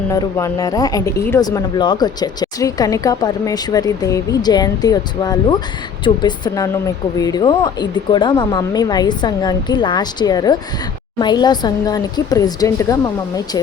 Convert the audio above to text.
ఉన్నారు, బాగున్నారా? అండ్ ఈరోజు మన బ్లాగ్ వచ్చేసి శ్రీ కన్యకా పరమేశ్వరి దేవి జయంతి ఉత్సవాలు చూపిస్తున్నాను మీకు వీడియో. ఇది కూడా మా మమ్మీ వైస్ సంఘానికి లాస్ట్ ఇయర్ మహిళా సంఘానికి ప్రెసిడెంట్గా మా మమ్మీ.